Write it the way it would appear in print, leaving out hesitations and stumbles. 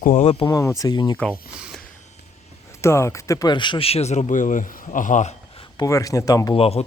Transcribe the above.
Але, по-моєму, це Юнікал. Так, тепер що ще зробили? Ага, поверхня там була готова.